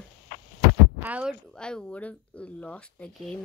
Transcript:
I would have lost the game.